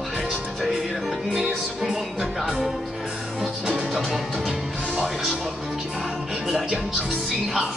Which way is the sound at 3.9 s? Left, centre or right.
Centre.